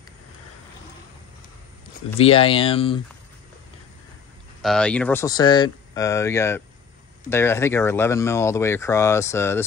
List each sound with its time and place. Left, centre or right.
2.1 s speech: centre
4.6 s speech: centre